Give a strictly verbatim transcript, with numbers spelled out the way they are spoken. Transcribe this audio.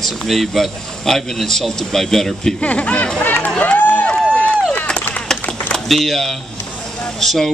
At me, but I've been insulted by better people than that. Uh, the uh, so.